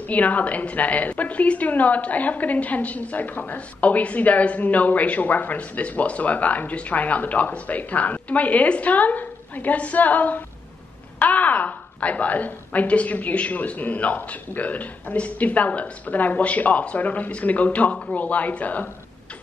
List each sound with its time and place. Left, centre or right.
0.0 s a woman's voice: left